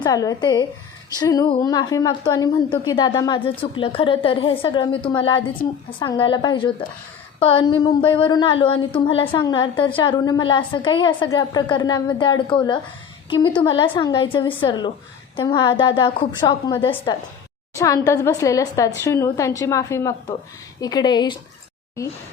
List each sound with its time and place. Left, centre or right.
0.0 s a woman's voice: centre